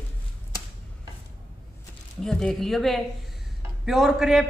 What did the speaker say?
यो देख लियो बे, pure crepe.